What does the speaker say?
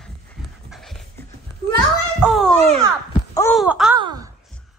Oh, oh, ah.